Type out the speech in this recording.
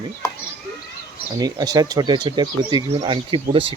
आणि अशा छोट्या छोट्या कृती घेऊन आणखी पुढं.